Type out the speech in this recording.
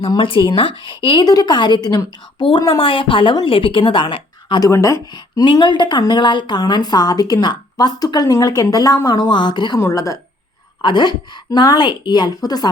നമ്മൾ ചെയ്യുന്ന ഏതൊരു കാര്യത്തിനും പൂർണ്ണമായ ഫലവും ലഭിക്കുന്നതാണ്. അതുകൊണ്ട് നിങ്ങളുടെ കണ്ണുകളാൽ കാണാൻ സാധിക്കുന്ന വസ്തുക്കൾ നിങ്ങൾക്ക് എന്തെല്ലാമാണോ ആഗ്രഹമുള്ളത്, അത് നാളെ ഈ അത്ഭുത.